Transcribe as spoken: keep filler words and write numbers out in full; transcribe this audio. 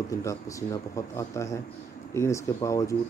दिन रात पसीना बहुत आता है, लेकिन इसके बावजूद।